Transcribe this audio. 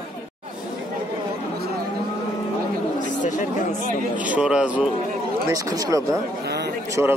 4000 Nechi 40 kilo? 4000.